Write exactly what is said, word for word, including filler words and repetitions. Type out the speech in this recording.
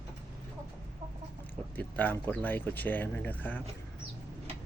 กดติดตามกดไลค์กดแชร์ด้วยนะครับ